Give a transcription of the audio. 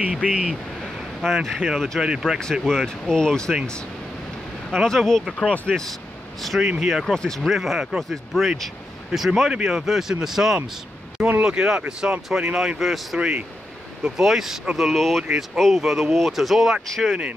GB, and you know, the dreaded Brexit word, all those things. And as I walked across this stream here, across this river, across this bridge, it's reminded me of a verse in the Psalms. If you want to look it up, it's Psalm 29 verse 3. The voice of the Lord is over the waters. All that churning.